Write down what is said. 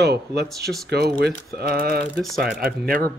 So let's just go with this side. I've never